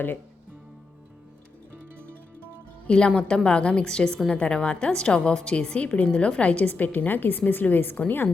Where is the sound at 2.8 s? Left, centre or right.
Left.